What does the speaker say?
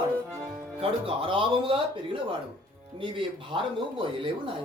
కడుగు ఆరామముగా పెరిగిన వాడు, నీవే భారము మోయలేవు నాయన.